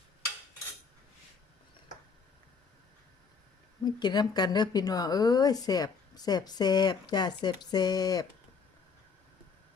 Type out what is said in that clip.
มากินนำกันเด้อพี่น้องเอ้ยแซ่บแซ่บแซ่บจ้าแซ่บแซ่บ